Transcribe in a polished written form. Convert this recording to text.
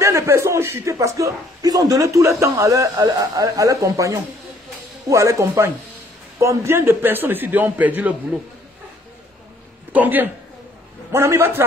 De personnes ont chuté parce qu'ils ont donné tout le temps à leurs compagnons ou à leurs compagnes? Combien de personnes ici ont perdu le boulot? Combien? Mon ami va travailler.